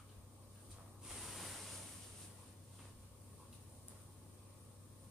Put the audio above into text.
(no speech)